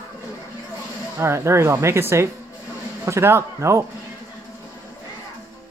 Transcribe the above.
Alright, there you go. Make it safe. Push it out. No.